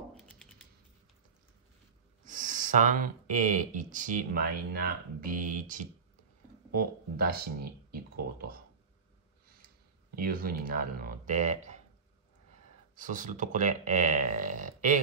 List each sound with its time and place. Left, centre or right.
0.2 s typing: centre
2.2 s speech: right
10.1 s speech: right
12.9 s speech: right